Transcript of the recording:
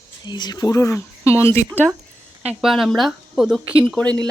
এই যে পুরো মন্দিরটা একবার আমরা প্রদক্ষিণ করে নিলাম।